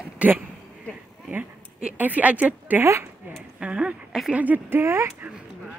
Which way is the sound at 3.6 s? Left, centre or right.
Centre.